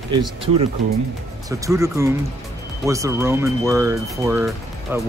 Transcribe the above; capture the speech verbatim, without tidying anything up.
Is Turicum. So Turicum was the Roman word for a